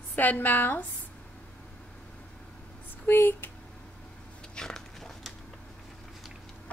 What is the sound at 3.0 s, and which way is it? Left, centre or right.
Speech, left.